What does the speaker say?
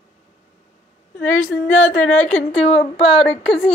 There's nothing I can do about it because he